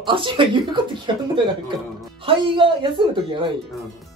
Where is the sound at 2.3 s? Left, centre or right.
Centre.